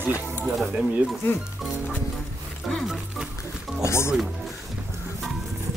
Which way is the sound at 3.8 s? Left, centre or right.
Left.